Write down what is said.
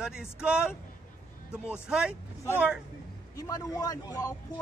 That is called the Most High, or Him a the one who.